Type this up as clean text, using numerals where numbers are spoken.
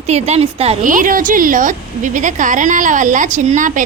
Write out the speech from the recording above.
తీర్థం ఇస్తారు. ఈ రోజుల్లో వివిధ కారణాల వల్ల చిన్న.